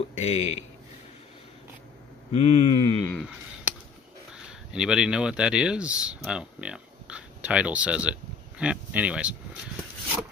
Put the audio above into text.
A. Anybody know what that is? Oh, yeah. Title says it. Yeah, anyways.